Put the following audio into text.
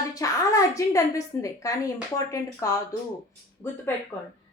అది చాలా అర్జెంట్ అనిపిస్తుంది, కానీ ఇంపార్టెంట్ కాదు, గుర్తుపెట్టుకోండి.